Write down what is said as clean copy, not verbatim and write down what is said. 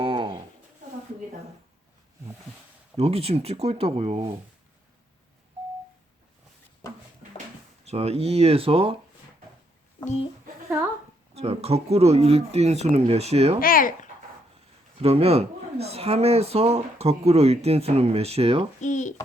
봐봐, 거기다가. 여기 지금 찍고 있다고요. 자, 2에서 2, 4, 자, 거꾸로 1뛴 수는 몇이에요? 1. 그러면 3에서 거꾸로 1뛴 수는 몇이에요? 2.